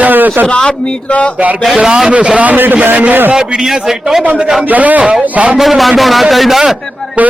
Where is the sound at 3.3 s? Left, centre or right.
Centre.